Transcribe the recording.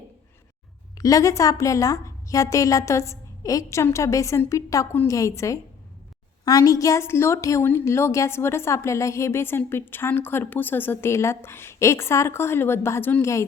लगेच आपल्याला ह्या तेलातच 1 चमचा बेसन पीठ टाकून घ्यायचं आहे आणि गॅस लो ठेवून लो गॅसवरच आपल्याला हे बेसन पीठ छान खरपूस असं तेलात एकसारखं हलवत भाजून घ्यायचं.